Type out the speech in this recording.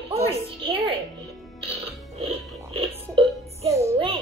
Orange carrots. Delicious.